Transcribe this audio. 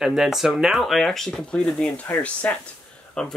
And then, so now I actually completed the entire set for